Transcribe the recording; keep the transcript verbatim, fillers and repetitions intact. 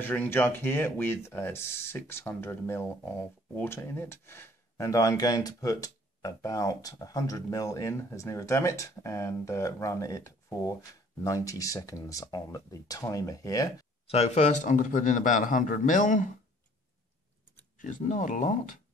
Measuring jug here with uh, six hundred mil of water in it, and I'm going to put about a hundred mil in, as near as damn it, and uh, run it for ninety seconds on the timer here. So first I'm going to put in about a hundred mil, which is not a lot.